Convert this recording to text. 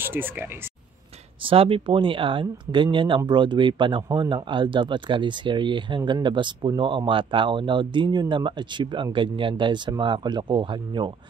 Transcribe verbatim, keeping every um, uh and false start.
This guys. Sabi po ni Ann, ganyan ang Broadway panahon ng AlDub at Kalyeserye, hanggang labas puno ang mga tao. Now di nyo na ma-achieve ang ganyan dahil sa mga kalokohan nyo.